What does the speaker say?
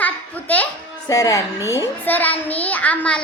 सातपुते सरांनी सरांनी आम्हाला.